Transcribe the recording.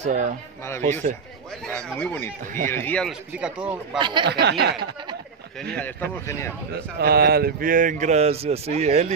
Maravillosa. José? Muy bonito. Y el guía lo explica todo, vamos, genial. Genial, estamos genial. Vale, bien, gracias. Sí, él.